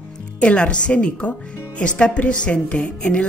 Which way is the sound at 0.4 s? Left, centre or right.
Centre.